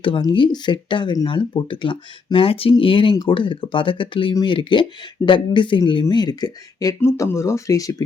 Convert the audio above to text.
வாங்கி செட்டாக வேணாலும் போட்டுக்கலாம். மேட்சிங் இயரிங் கூட இருக்குது. பதக்கத்துலேயுமே இருக்குது, டக் டிசைன்லேயுமே இருக்குது. 850 ரூபா ஃப்ரீ ஷிப்பிங்.